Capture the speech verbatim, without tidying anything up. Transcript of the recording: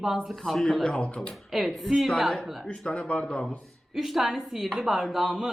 Bazlı Sihirli halkalar. halkalar. Üç Evet, sihirli halkalar. tane, Üç tane bardağımız. Üç tane sihirli bardağımız.